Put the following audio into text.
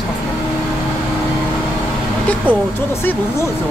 しますね。結構ちょうど水分薄そうですよ。